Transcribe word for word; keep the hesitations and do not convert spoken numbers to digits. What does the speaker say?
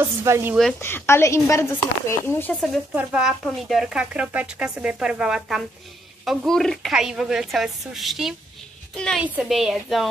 Zwaliły, ale im bardzo smakuje. Inusia sobie porwała pomidorka, Kropeczka sobie porwała tam ogórka i w ogóle całe sushi. No i sobie jedzą.